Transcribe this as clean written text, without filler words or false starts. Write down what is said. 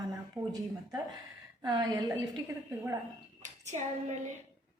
ಪೂಜೆ ಮತ್ತು ಎಲ್ಲ. ಲಿಫ್ಟಿಗೆ ಇದಕ್ಕೆ ಬೇಡ. ಮೇಲೆ.